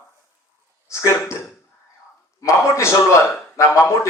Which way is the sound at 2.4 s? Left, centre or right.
Left.